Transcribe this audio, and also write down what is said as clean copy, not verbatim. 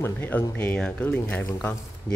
Mình thấy ưng thì cứ liên hệ vườn con.